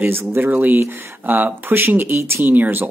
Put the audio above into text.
Is literally pushing 18 years old.